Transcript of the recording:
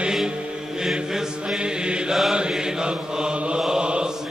لفصح إلهنا الخلاص.